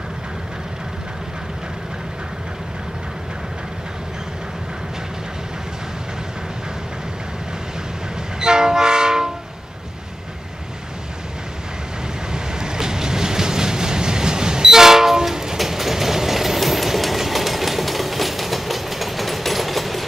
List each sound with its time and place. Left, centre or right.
8.4 s train: right
12.3 s train: right
15.5 s train: centre